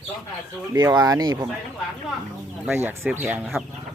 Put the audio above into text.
BLR นี่ผม ไม่อยากซื้อแพงนะครับ